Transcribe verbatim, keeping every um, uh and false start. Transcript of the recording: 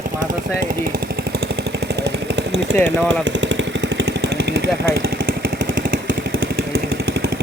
মাছ আছে, এটি নিচে নেওয়া লাগবে। আমি যদি দেখাই।